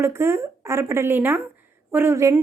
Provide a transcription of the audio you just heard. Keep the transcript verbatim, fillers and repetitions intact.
உங்களுக்கு அரைப்படலைன்னா ஒரு ரெண்டு.